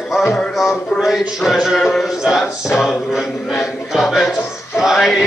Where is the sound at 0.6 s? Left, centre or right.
Centre.